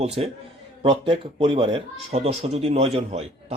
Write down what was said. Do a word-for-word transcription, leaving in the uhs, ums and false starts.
বলছে, প্রত্যেক পরিবারের সদস্য যদি নয় জন হয়।